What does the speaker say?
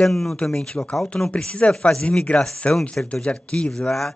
No teu ambiente local, tu não precisa fazer migração de servidor de arquivos,